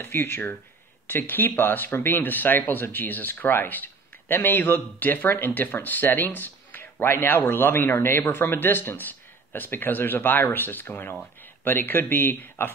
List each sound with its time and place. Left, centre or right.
0.0 s speech: left